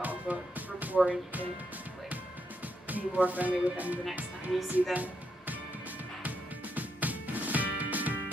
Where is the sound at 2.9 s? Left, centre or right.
Right.